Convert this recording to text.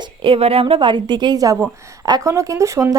এবারে আমরা বাড়ির দিকেই যাব। এখনও কিন্তু সন্ধ্যা।